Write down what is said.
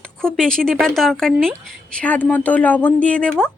খুব বেশি দেবার দরকার নেই। স্বাদ মতো লবণ দিয়ে দেব।